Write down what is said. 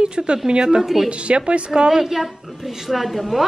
Что ты от меня-то хочешь? Я поискала. Когда я пришла домой,